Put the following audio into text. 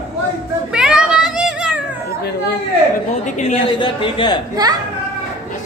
বৌদিকে নিয়ে। হ্যাঁ।